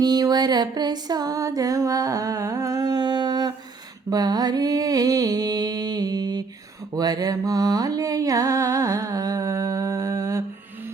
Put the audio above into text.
ವರ ಪ್ರಸಾದವ, ಬಾರೇ ವರಮಾಲೆಯ.